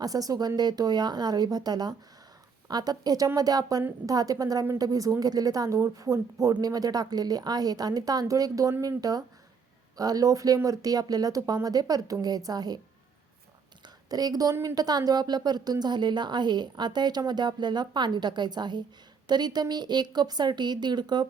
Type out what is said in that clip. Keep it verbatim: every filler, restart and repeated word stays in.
असा सुगंध येतो या नारळी भाताला. आता ह्याच्यामध्ये आपण दहा ते पंधरा मिनटं भिजवून घेतलेले तांदूळ फोड फोडणीमध्ये टाकलेले आहेत आणि तांदूळ एक दोन मिनटं लो फ्लेमवरती आपल्याला तुपामध्ये परतून घ्यायचा आहे. तर एक दोन मिनटं तांदूळ आपला परतून झालेला आहे. आता याच्यामध्ये आपल्याला पाणी टाकायचं आहे. तर इथं मी एक कपसाठी दीड कप.